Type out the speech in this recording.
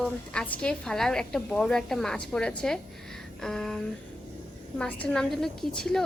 আজকে ফালার একটা বড় একটা মাছ পড়েছে। মাছটার নাম যেন কি ছিল?